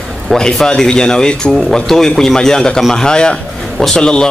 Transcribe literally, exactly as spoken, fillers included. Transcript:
Wahifadhi vijana wetu, watoe kwenye majanga kama haya. Wa sallallahu.